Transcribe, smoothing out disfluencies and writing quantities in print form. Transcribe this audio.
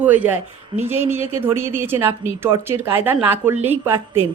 হয়ে যায়। নিজেই নিজেকে ধরিয়ে দিয়েছেন আপনি, টর্চের কায়দা না করলেই পারতেন।